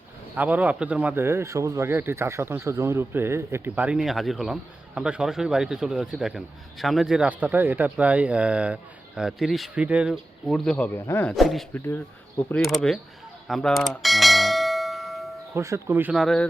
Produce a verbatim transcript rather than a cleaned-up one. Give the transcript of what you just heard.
আবারও আপনাদের মাঝে সবুজবাগে একটি চার শতাংশ জমির উপরে একটি বাড়ি নিয়ে হাজির হলাম। আমরা সরাসরি বাড়িতে চলে যাচ্ছি। দেখেন সামনে যে রাস্তাটা, এটা প্রায় তিরিশ ফিটের ঊর্ধ্বে হবে। হ্যাঁ, তিরিশ ফিটের উপরেই হবে। আমরা খোরশেদ কমিশনারের।